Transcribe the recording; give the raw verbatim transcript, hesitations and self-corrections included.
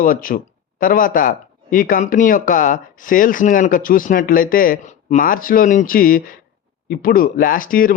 వచ్చు. తర్వాత ఈ కంపెనీ యొక్క సేల్స్ని కనుక చూసినట్లయితే మార్చిలో నుంచి ఇప్పుడు లాస్ట్ ఇయర్.